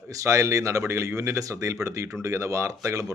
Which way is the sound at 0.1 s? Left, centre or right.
Right.